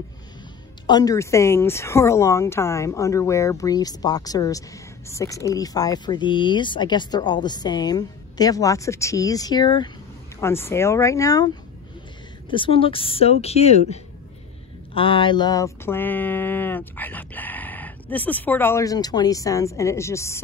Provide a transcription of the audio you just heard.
Under things for a long time. Underwear, briefs, boxers, $6.85 for these. I guess they're all the same. They have lots of tees here on sale right now. This one looks so cute. I love plants. I love plants. This is $4.20 and it is just